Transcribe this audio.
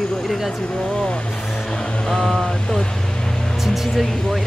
이래가지고 또 진취적이고.